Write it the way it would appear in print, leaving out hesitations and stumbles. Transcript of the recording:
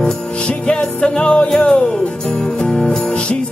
She gets to know you. She's